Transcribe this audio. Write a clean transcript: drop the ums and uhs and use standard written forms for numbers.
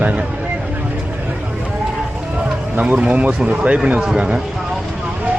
நம்ம ஊர் மோமோஸ் கொஞ்சம் ஃப்ரை பண்ணி வச்சுருக்காங்க.